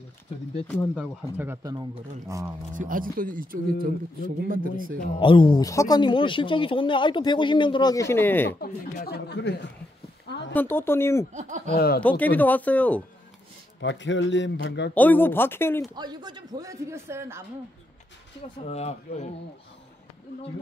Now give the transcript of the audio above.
저기 맥주 한다고 한차 갖다 놓은 거를 지금 아직도 이쪽에 전부 소금만 들었어요. 아유, 사카님 오늘 실적이 좋네. 아직도 150명 들어와 계시네. 또또님, 도깨비도 왔어요. 박혜열님 반갑고. 어이구, 박혜열님. 이거 좀 보여드렸어요, 나무. 찍어서.